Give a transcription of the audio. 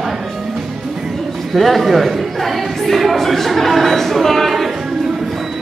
Стряхивай. Сережа, очень много желаний.